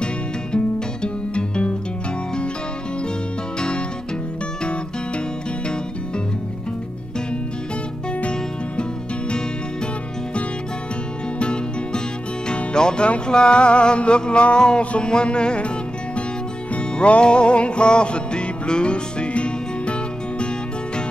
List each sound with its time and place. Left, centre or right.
0.0 s music: left
11.3 s music: left
14.8 s music: left
15.0 s music: left
16.7 s music: left
17.2 s music: left